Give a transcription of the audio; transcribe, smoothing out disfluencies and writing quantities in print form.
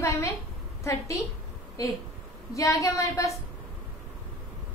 में 30A, ये आ गया हमारे पास।